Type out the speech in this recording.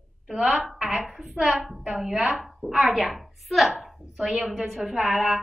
得 x 等于2.4，所以我们就求出来了。